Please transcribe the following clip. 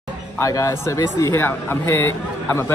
Alright guys, so basically here I'm here at my